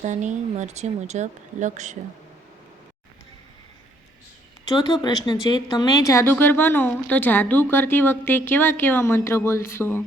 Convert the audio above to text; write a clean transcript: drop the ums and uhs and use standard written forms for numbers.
પોતાની મરજી મુજબ લખશો. ચોથો પ્રશ્ન છે, તમે જાદુગર બનો તો જાદુ કરતી વખતે કેવા કેવા મંત્ર બોલશો?